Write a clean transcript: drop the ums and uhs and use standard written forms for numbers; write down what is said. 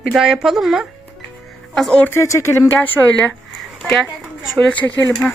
Bir daha yapalım mı? Az ortaya çekelim, gel şöyle. Gel. Şöyle çekelim ha.